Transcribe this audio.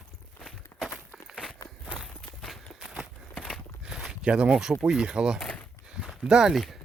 Я думав, що поїхало. Далі.